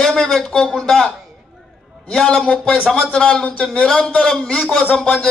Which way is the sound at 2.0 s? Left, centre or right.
Centre.